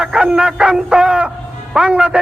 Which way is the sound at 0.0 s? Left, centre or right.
Right.